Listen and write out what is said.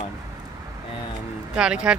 And Gotta catch.